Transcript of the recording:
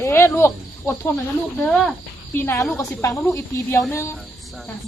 ลูกอดทนหน่อยนะลูกเด้อปีหน้าลูกก็สิปังนะลูกอีกปีเดียวนึง นะ